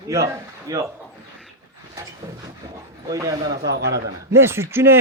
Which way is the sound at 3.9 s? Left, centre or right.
Right.